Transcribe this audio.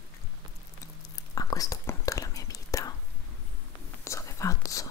A questo punto della mia vita, ciò che faccio.